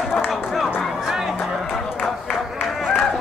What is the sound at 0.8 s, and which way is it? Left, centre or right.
Music, centre.